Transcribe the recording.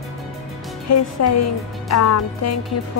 He's saying thank you for.